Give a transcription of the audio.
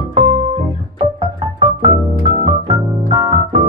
(no speech)